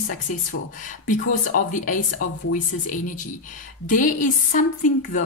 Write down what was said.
Successful because of the Ace of Voices energy. There is something though.